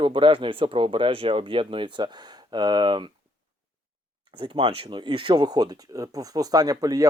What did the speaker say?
Лівобережне і все правобережжя об'єднується з Гетьманщиною. І що виходить? Повстання Палія.